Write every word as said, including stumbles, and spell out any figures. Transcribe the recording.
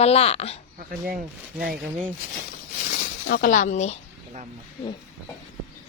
ปลาละ ผักกระแยงใหญ่ก็มี เอากระหลำนี่ กระลำ อืม